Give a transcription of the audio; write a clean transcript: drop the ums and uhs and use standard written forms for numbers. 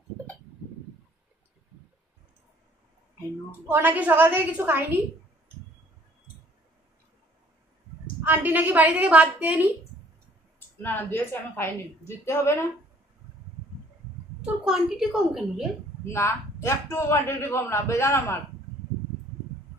ও নাকি সকাল থেকে কিছু খায়নি, আন্টি নাকি বাড়ি থেকে ভাত দেয়নি। না না, দিয়েছে, আমি খাইনি। দিতে হবে না। তোর কোয়ান্টিটি কম কেন রে? না, একটু কোয়ান্টিটি কম না, বেজান আমার।